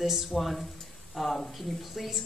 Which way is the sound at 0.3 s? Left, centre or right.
Centre.